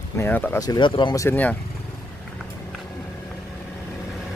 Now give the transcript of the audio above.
Nih ya, tak kasih lihat ruang mesinnya.